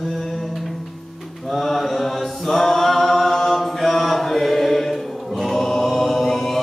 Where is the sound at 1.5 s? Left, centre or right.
Centre.